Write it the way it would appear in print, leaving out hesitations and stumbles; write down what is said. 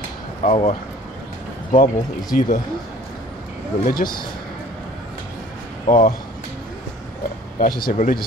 Our bubble is either religious or I should say religious.